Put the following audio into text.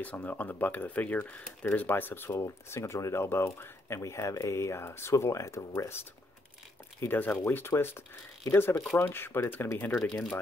On the buck of the figure. There is a bicep swivel, single jointed elbow, and we have a swivel at the wrist. He does have a waist twist. He does have a crunch, but it's going to be hindered again by